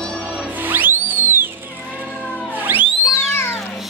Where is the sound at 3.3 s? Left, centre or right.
Left.